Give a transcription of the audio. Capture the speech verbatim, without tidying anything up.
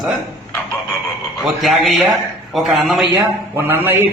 Sir. అబ్బా. ఓ త్యాగయ్య, ఒక అన్నమయ్య, ఓ నన్నయ్య.